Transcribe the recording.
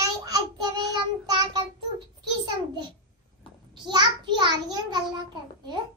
تیرے ہم کر، توں کی سمجھے؟ کیا پیاریاں گلاں کردے۔